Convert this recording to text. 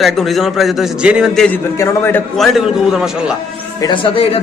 একদম রিজনেবল প্রাইসে হয়েছে, যে নেবেন তে জিতবেন। কেননা ভাই এটা কোয়ালিটিফুল কবুতর মাশাআল্লাহ। এটার সাথে এটা।